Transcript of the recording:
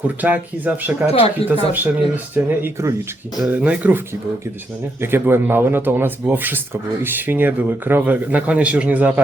Kurczaki zawsze, kaczki, to zawsze mieliście, nie? I króliczki. No i krówki były kiedyś, no nie? Jak ja byłem mały, no to u nas było wszystko. Były i świnie, były krowy. Na konie się już nie załapałem.